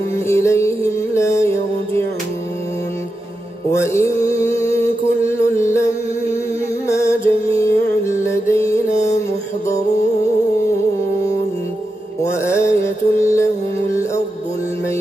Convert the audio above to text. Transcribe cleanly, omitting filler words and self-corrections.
إليهم لا يرجعون. وإن كل لما جميع لدينا محضرون. وآية لهم الأرض.